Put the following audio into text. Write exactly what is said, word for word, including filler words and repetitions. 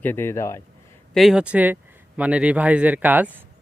দিয়ে দেওয়া হয়। তো এই হচ্ছে মানে রিভাইজের কাজ।